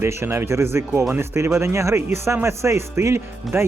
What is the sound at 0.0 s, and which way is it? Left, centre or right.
Speech, right.